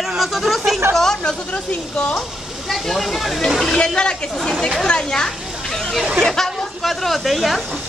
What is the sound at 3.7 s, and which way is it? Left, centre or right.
Speech, left.